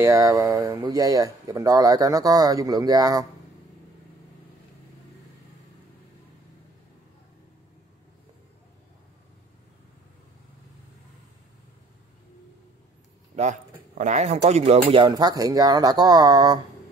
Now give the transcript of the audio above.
10 giây rồi, giờ mình đo lại coi nó có dung lượng ra không. Đây, hồi nãy không có dung lượng, bây giờ mình phát hiện ra nó đã có.